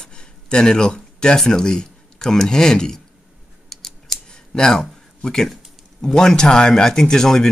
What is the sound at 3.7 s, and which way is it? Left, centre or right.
Typing, centre.